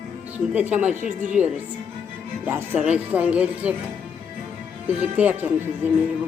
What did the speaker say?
Şimdi de çamaşır duruyoruz. Biraz sonra işten gelecek. Birlikte yapacakmışız yemeği.